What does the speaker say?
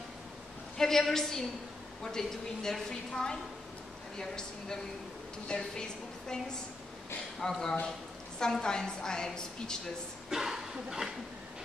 Have you ever seen what they do in their free time? Have you ever seen them do their Facebook things? Oh God, sometimes I am speechless.